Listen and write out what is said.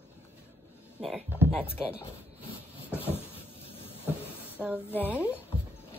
There, that's good. So then,